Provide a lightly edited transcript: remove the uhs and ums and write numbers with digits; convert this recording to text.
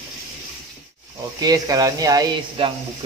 Okey, sekarang ni air sedang buka.